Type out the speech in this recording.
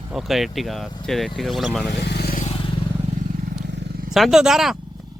ఒక ఎర్టిగా వచ్చేది, ఎర్టిగా కూడా మనది. సంతు దారా.